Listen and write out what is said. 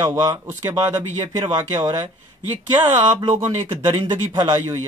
हुआ, उसके बाद अभी ये फिर वाकया हो रहा है। ये क्या आप लोगों ने एक दरिंदगी फैलाई हुई है?